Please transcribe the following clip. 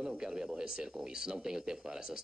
Não quero me aborrecer com isso. Não tenho tempo para essas.